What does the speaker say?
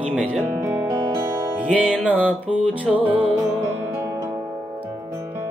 E major, ये ना पूछो।